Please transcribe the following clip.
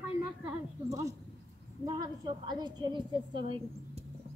Master habe ich gewonnen. Und da habe ich auch alle Challenges dabei gewonnen.